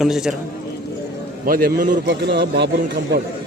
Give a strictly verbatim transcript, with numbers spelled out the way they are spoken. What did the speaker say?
ఎక్కడి నుంచి వచ్చారు? మాది ఎమ్మిగనూరు పక్కన బాపురం కంపాడు.